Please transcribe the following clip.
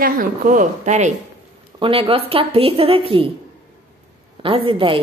Arrancou, peraí, o negócio que apita daqui. As ideias.